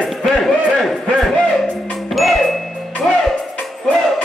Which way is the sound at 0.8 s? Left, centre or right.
Centre.